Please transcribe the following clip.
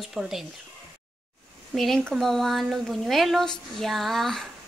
Por dentro. Miren cómo van los buñuelos, ya.